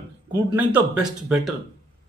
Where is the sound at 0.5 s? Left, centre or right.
Centre.